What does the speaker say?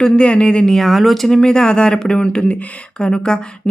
అనేది నీ ఆలోచన మీద ఆధారపడి ఉంటుంది. కనుక.